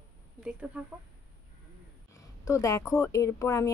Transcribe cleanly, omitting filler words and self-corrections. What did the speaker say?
দেখতে থাকো। তো দেখো, এরপর আমি